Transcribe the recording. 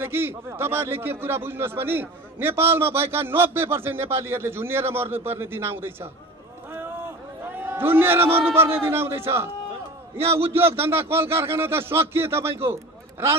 कि तपाईहरुले के कुरा बुझ्नुहोस् भने नेपालमा भएका 90% नेपालीहरूले झुन्डिएर मर्नुपर्ने दिन आउँदैछ, झुन्डिएर मर्नुपर्ने दिन आउँदैछ। यहाँ उद्योग धन्दा कल कारखाना त सकिए तपाईँको।